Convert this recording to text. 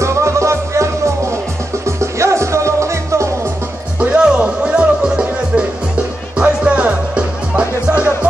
Trabajo da criando. Y esto es lo bonito. Cuidado, cuidado con el jinete. Ahí está, para que salga todo.